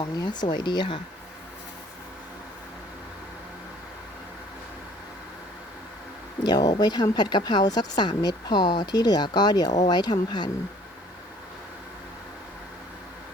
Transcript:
เงี้ยสวยดีค่ะ เดี๋ยวไปทำผัดกะเพราสัก3 เม็ดพอที่เหลือก็เดี๋ยวเอาไว้ทำพันธุ์